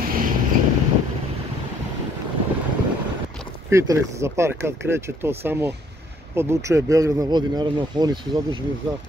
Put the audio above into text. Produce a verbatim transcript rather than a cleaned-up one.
Pitali ste za park kad kreće, to samo odlučuje Beograd na vodi, naravno oni su zaduženi za